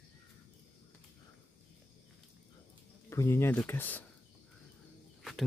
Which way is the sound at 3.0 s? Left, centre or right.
Centre.